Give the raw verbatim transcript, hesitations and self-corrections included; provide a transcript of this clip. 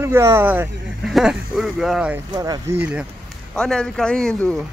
Uruguai. Uruguai, maravilha. Olha a neve caindo.